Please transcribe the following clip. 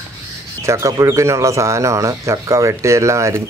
ചക്കപ്പുഴുക്കിനുള്ള സാധനമാണ്. ചക്ക വെട്ടിയെല്ലാം.